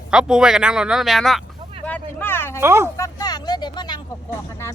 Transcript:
เขาปูไว้กันนั่งรถเนาะแม่เนาะ ว่าสิมาให้ โอ้ กลางๆเลยเดี๋ยวมานั่งขอกๆขนาด